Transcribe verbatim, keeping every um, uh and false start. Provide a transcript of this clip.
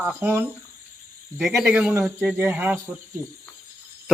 এখন দেখে দেখে মনে হচ্ছে যে হ্যাঁ, সত্যি।